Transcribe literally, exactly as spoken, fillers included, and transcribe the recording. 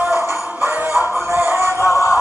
मेरे अपने।